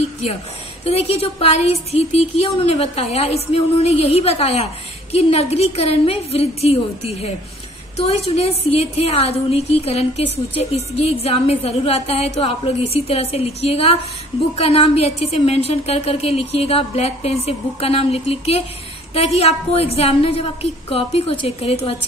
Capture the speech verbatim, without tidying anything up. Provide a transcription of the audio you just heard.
तो देखिए जो पारिस्थितिकीय उन्होंने बताया, इसमें उन्होंने यही बताया कि नगरीकरण में वृद्धि होती है। तो स्टूडेंट्स ये थे आधुनिकीकरण के सूचक। इस ये एग्जाम में जरूर आता है, तो आप लोग इसी तरह से लिखिएगा। बुक का नाम भी अच्छे से मेंशन कर करके लिखिएगा, ब्लैक पेन से बुक का नाम लिख लिख के, ताकि आपको एग्जामिनर जब आपकी कॉपी को चेक करे तो अच्छे।